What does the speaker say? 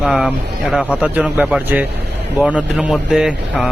একটা হতাশজনক ব্যাপার যে বড় নদীর মধ্যে।